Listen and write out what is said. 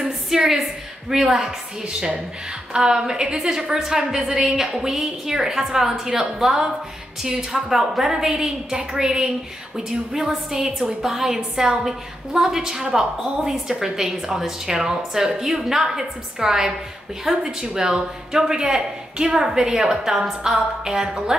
Some serious relaxation. If this is your first time visiting, we here at House of Valentina love to talk about renovating, decorating. We do real estate, so we buy and sell. We love to chat about all these different things on this channel. So if you have not hit subscribe, we hope that you will. Don't forget, give our video a thumbs up and let